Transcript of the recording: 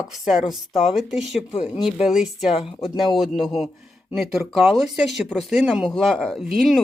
Все розставити, щоб ніби листя одне одного не торкалося, щоб рослина могла вільно.